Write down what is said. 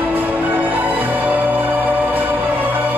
(no speech)